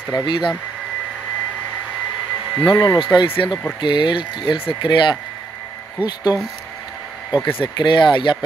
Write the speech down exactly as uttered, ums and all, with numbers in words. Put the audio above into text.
Vida. No lo, lo está diciendo porque él, él se crea justo o que se crea ya.